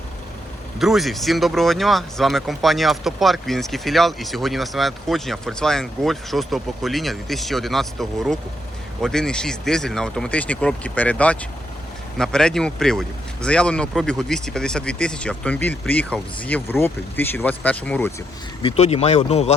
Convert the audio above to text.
Друзі, всім доброго дня! З вами компанія «Автопарк», Вінницький філіал. І сьогодні у нас нове надходження Volkswagen Golf 6-го покоління 2011 року, 1,6 дизель на автоматичній коробці передач на передньому приводі. Заявлено пробігу 252 тисячі, автомобіль приїхав з Європи у 2021 році. Відтоді має одного власника.